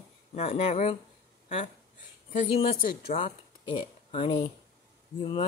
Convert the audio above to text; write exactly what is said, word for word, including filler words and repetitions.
Not in that room? Huh? Because you must have dropped it, honey. You must.